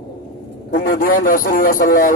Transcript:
Kemudian Rasulullah SAW.